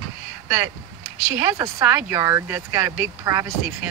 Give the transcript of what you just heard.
But she has a side yard that's got a big privacy fence.